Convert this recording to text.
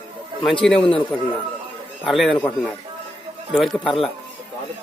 మంచిగానే ఉంది అనుకుంటున్నారు, పర్లేదు అనుకుంటున్నారు. ఇప్పటివరకు పర్లా.